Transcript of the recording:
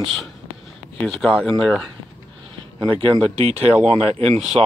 He's got in there. And again, the detail on that inside.